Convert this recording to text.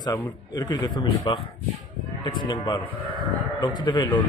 Ça mu recruter femelle yu baax, teg si Niang Ballo. Donc su defee loolu.